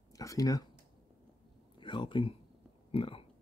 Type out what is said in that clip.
Athena, you helping? No.